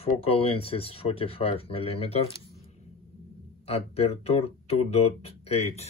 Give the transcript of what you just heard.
Focal length is 45 mm, aperture 2.8.